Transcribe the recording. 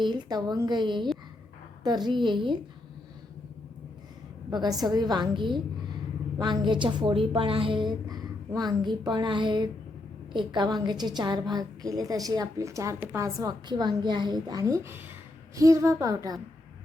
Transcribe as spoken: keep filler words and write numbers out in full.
येईल, तवंग येईल, तर्री येईल. बघा सगळी वांगी, वांग्याच्या फोडी पण आहेत, वांगी पण आहेत. एका वांग्याचे चार भाग केले, तसे आपले चार ते पाच वाक्की वांगी आहेत आणि हिरवा पावटा.